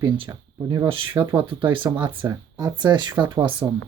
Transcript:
Napięcia, ponieważ światła tutaj są AC. AC światła są.